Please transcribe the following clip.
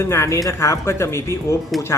ซึ่งงานนี้นะครับก็จะมีพี่อุ๊บครูชา